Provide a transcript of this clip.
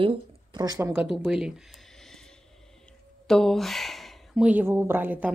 В прошлом году были, то мы его убрали. Там.